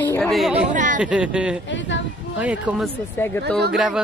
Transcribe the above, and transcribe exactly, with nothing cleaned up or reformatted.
Cadê ele? Ele tava pulando. Olha como eu sou cega, eu tô gravando.